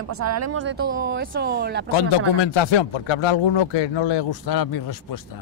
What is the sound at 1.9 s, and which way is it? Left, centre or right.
Speech, left.